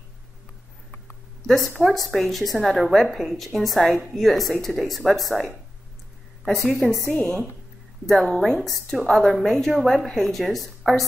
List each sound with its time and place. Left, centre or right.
1.5 s a woman's voice: centre
7.1 s a woman's voice: centre
8.1 s a woman's voice: centre